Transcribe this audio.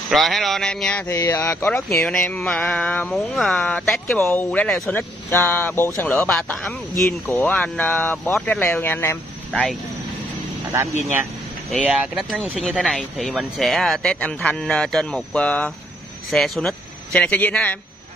Rồi hello anh em nha, thì có rất nhiều anh em muốn test cái bô Red Leo Sonic, bô xăng lửa 38 zin của anh Boss Red Leo nha anh em. Đây 38 zin nha. Thì cái đích nó như thế này, thì mình sẽ test âm thanh trên một xe Sonic. Xe này xe zin hả em?